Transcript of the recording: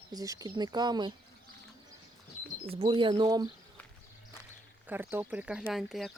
Зі шкідниками, з бур'яном. Картопелька, гляньте, яка.